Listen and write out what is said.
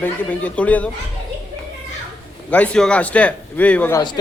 ಬೆಂಕಿ ಬೆಂಕಿ ತುಳಿಯೋದು ಗೈಸ್. ಇವಾಗ ಅಷ್ಟೇ, ಇವಾಗ ಅಷ್ಟೇ.